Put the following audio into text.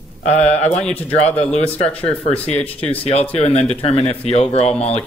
I want you to draw the Lewis structure for CH2Cl2 and then determine if the overall molecule